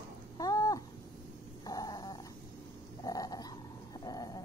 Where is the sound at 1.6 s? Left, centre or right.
Centre.